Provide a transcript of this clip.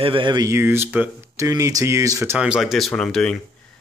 ever, ever use, but do need to use for times like this when I'm doing